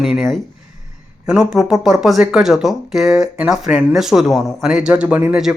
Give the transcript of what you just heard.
બનીને આવી. એનો પ્રોપર પર્પઝ એક જ હતો કે એના ફ્રેન્ડને શોધવાનો અને એ જજ બનીને જે.